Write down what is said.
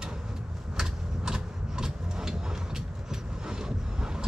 (no speech)